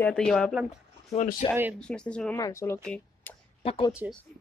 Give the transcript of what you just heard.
Ya te lleva a la planta. Bueno, sí, a ver, es un ascensor normal, solo que para coches.